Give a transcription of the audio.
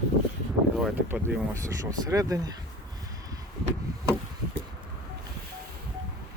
Давайте подивимося, що всередині.